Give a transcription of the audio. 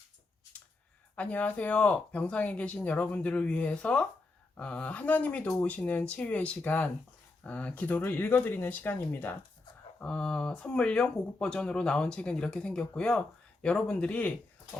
안녕하세요. 병상에 계신 여러분들을 위해서 하나님이 도우시는 치유의 시간, 기도를 읽어드리는 시간입니다. 선물용 고급 버전으로 나온 책은 이렇게 생겼고요. 여러분들이